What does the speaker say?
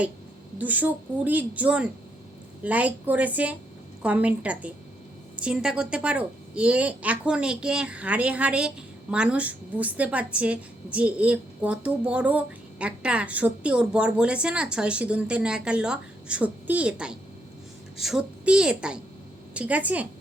220 জন like করেছে কমেন্টটাতে। চিন্তা করতে পারো, এ এখন একে হাড়ে হাড়ে মানুষ বুঝতে পারছে যে এ কত বড় একটা সত্যি। ওর বর বলেছে না 6 সিদন্তে নয়াকার ল, সত্যি এ তাই, সত্যি এ তাই, ঠিক আছে।